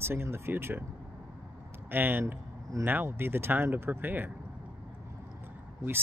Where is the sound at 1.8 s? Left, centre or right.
Right.